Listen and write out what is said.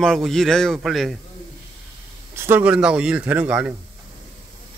말고 일해요 빨리. 투덜거린다고 일 되는 거 아니에요.